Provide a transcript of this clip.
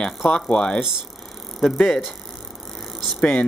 Clockwise, the bit spins.